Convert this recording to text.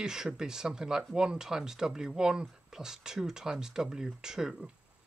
Should be something like 1 times W1 plus 2 times W2.